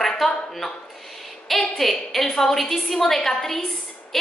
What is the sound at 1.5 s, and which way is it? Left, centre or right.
A woman's voice, centre.